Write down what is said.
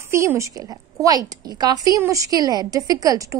मुश्किल है, क्वाइट, ये काफी मुश्किल है, डिफिकल्ट टू।